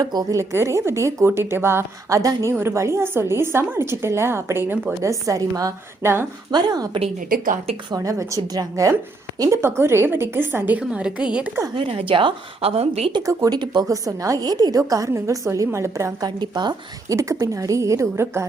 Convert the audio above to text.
கோவிலுக்கு ரேவதியை கூட்டிட்டு வா, அதான் நீ ஒரு வழியா சொல்லி சமாளிச்சிட்டல அப்படின்னு போது சரிம்மா நான் வரேன் அப்படின்னுட்டு கார்த்திக் ஃபோனை வச்சிடுறாங்க. இந்த பக்கம் ரேவதிக்கு சந்தேகமா இருக்கு. எதுக்காக ராஜா அவன் வீட்டுக்கு கூட்டிட்டு போக சொன்னா ஏதேதோ காரணங்கள் சொல்லி மழுப்புறான். கண்டிப்பா இதுக்கு பின்னாடி ஏதோ ஒரு காரணம்.